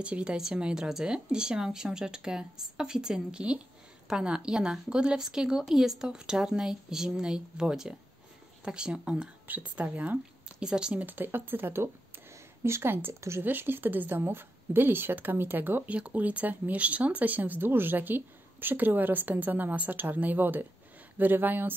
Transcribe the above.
Witajcie moi drodzy. Dzisiaj mam książeczkę z oficynki pana Jana Godlewskiego i jest to W czarnej, zimnej wodzie. Tak się ona przedstawia. I zaczniemy tutaj od cytatu. Mieszkańcy, którzy wyszli wtedy z domów, byli świadkami tego, jak ulice mieszczące się wzdłuż rzeki przykryła rozpędzona masa czarnej wody, wyrywając